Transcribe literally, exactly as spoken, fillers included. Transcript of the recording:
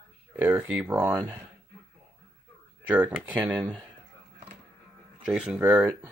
Eric Ebron, Jerick McKinnon, Jason Verrett.